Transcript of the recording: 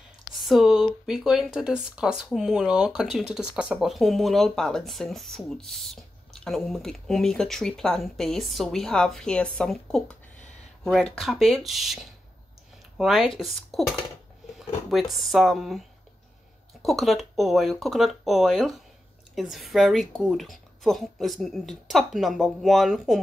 So we're going to discuss continue to discuss about hormonal balancing foods and omega-3 plant-based. So we have here some cooked red cabbage, right? It's cooked with some coconut oil. Coconut oil is very good for, it's the top number one.